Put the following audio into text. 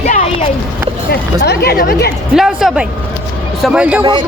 લો સો ભાઈ, બોલજો.